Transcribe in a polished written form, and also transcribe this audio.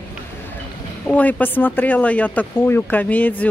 Ой, посмотрела я такую комедию.